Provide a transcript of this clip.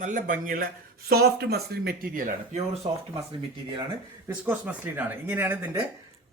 നല്ല ഭംഗിയുള്ള soft muslin material ആണ്. Pure soft muslin material ആണ്. വിസ്കോസ് മസ്ലിൻ ആണ്. ഇങ്ങനെയാണ് ഇതിന്റെ.